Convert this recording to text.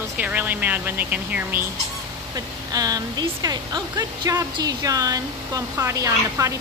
Get really mad when they can hear me. But these guys, oh, good job, Dijon. Going potty on the potty.